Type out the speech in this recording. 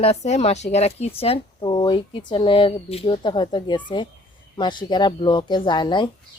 আছে মাসিকারা কিচেন, তো ওই কিচেনের ভিডিওতে হয়তো গেছে, মাসিকারা ব্লকে যায় নাই।